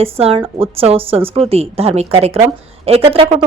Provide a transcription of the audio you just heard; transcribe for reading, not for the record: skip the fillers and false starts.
सण, उत्सव, संस्कृती, धार्मिक कार्यक्रम एकत्र कुटुंब.